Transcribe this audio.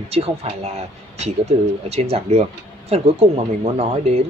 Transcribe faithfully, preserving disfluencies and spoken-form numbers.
Chứ không phải là chỉ có từ ở trên giảng đường. Phần cuối cùng mà mình muốn nói đến.